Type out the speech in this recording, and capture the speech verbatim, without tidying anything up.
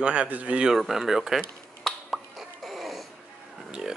You're gonna have this video to remember, okay? Yeah.